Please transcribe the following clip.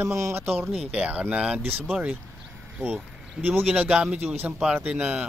Namang attorney, kaya ka na disbar eh. Oh, hindi mo ginagamit yung isang parte na.